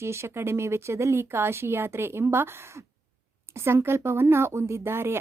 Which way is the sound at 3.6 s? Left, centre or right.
Right.